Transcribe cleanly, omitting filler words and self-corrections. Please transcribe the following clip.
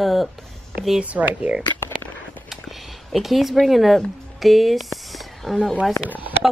Up this right here. It keeps bringing up this. I don't know why is it not.